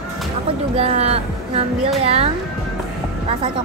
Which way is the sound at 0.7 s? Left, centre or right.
Centre.